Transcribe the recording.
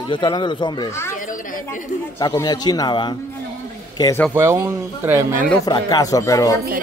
Yo estoy hablando de los hombres. Quiero, gracias. La comida china, va. Que eso fue un tremendo fracaso, pero...